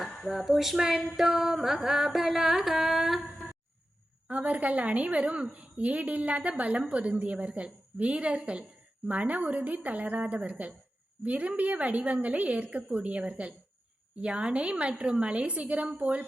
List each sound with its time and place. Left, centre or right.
0.3 s music: centre
4.3 s a woman's voice: right